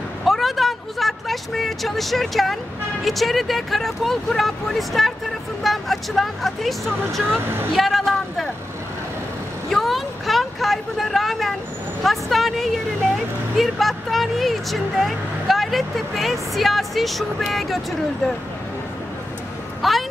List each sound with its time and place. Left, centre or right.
0.2 s vehicle: centre
3.1 s speech: centre
7.3 s speech: right
7.7 s speech: centre
9.7 s speech: centre
19.8 s a sound: centre